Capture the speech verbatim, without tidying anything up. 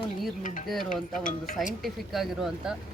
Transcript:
ನೀರು ನುಗ್ಗದೇ ಇರುವಂಥ ಒಂದು ಸೈಂಟಿಫಿಕ್ ಆಗಿರುವಂಥ.